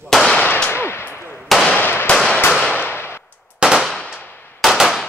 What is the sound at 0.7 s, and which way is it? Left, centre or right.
Gunshot, left.